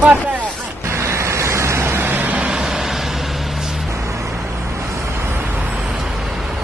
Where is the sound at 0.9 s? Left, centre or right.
Right.